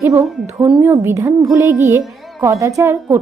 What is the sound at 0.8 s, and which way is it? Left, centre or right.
Speech, right.